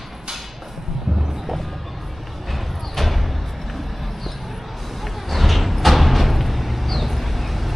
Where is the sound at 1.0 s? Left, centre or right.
Centre.